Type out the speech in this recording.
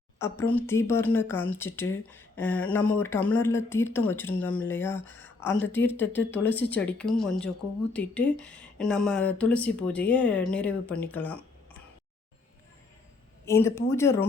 அப்புறம் தீபாரணை காமிச்சிட்டு நம்ம ஒரு டம்ளரில் தீர்த்தம் வச்சுருந்தோம் இல்லையா, அந்த தீர்த்தத்தை துளசி செடிக்கும் கொஞ்சம் ஊற்றிட்டு நம்ம துளசி பூஜையை நிறைவு பண்ணிக்கலாம். இந்த பூஜை ரொம்ப.